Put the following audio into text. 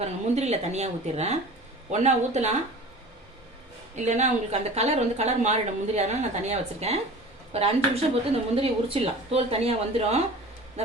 பாருங்கள், முந்திரியில் தனியாக ஊற்றிடுறேன். ஒன்றா ஊற்றலாம், இல்லைன்னா உங்களுக்கு அந்த கலர் வந்து கலர் மாறிடும் முந்திரி. அதனால் நான் தனியாக வச்சுருக்கேன். ஒரு 5 நிமிஷம் பொறுத்து இந்த முந்திரியை உரிச்சிடலாம். தோல் தனியாக வந்துடும். இந்த.